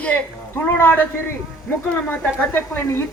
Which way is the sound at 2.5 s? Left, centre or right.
Left.